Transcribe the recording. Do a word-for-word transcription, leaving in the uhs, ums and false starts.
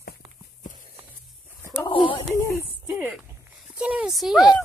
Oh, it didn't even stick. I can't even see it.